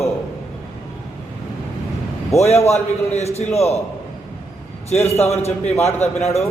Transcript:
బోయ వాల్మీకులను ఎస్టీలో చేరుస్తామని చెప్పి మాట తప్పినాడు.